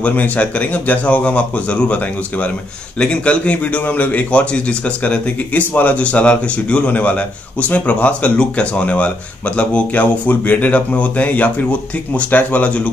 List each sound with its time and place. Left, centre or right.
0.0 s speech: left
3.0 s speech: centre